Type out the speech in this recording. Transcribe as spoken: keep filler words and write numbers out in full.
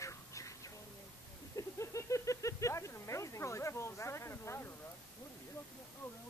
That's an amazing lift for that kind of powder, Russ. What the fuck? Oh, that